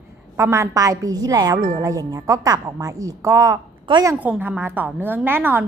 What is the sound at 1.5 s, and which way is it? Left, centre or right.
A woman's voice, right.